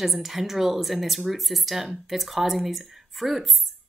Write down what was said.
And tendrils in this root system that's causing these fruits.